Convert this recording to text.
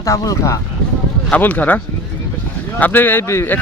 আবুল খা। আবুল খা না? আপনি এই।